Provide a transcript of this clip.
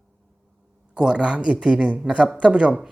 กวาดล้างอีกทีหนึ่งนะครับท่านผู้ชม